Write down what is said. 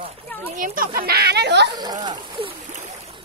อิมตกขนาดนะเหรอ